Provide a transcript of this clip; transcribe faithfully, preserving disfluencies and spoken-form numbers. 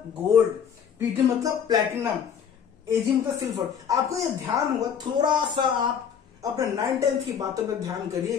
Gold, P D मतलब platinum, एजी मतलब silver. आपको ये ध्यान होगा, थोड़ा सा आप अपने नाइन टेंथ की बातों पर ध्यान करिए।